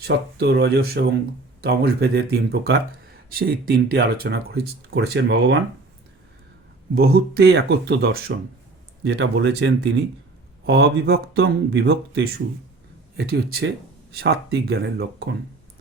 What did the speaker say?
সত্য, রজস এবং তামস ভেদে তিন প্রকার, সেই তিনটি আলোচনা করেছেন ভগবান। বহুত্বে একত্ব দর্শন, যেটা বলেছেন তিনি অবিভক্তং বিভক্তেষু, এটি হচ্ছে সাত্ত্বিক জ্ঞানের লক্ষণ।